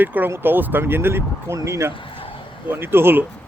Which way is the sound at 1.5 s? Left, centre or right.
Right.